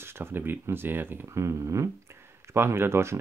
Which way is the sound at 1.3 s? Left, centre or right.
Right.